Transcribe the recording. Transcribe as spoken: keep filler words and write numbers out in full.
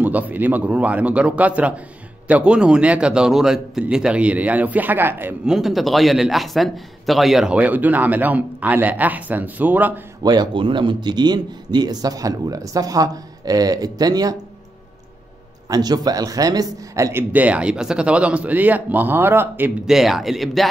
مضاف إليه مجرور وعلامة جره الكسرة. تكون هناك ضرورة لتغييره، يعني لو في حاجة ممكن تتغير للأحسن تغيرها، ويؤدون عملهم على أحسن صورة ويكونون منتجين. دي الصفحة الأولى. الصفحة آه الثانية هنشوف الخامس الإبداع. يبقى ثقة، تواضع، مسؤولية، مهارة، إبداع. الإبداع.